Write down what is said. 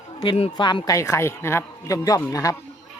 เป็นฟาร์มไก่ไข่นะครับ ย่อมๆนะครับ